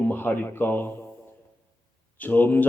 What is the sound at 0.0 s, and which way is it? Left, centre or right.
A man's voice, left.